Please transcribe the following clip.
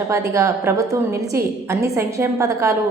పక్షపాతిగా ప్రభుత్వం నిలిచి అన్ని సంక్షేమ పథకాలు.